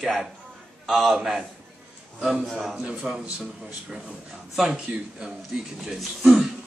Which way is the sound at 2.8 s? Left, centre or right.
Centre.